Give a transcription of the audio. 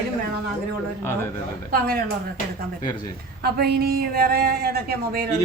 വേണമെന്ന് ആഗ്രഹമുള്ളവരുണ്ടാവും. അതെ അതെ അതെ അപ്പോൾ അങ്ങനെയുള്ളവർക്കൊക്കെ എടുക്കാൻ പറ്റും. തീർച്ചയായും. അപ്പോൾ ഇനി വേറെ ഏതൊക്കെ മൊബൈൽ?